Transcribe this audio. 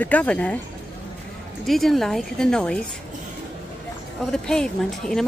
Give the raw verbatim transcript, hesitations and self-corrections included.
The governor didn't like the noise of the pavement in a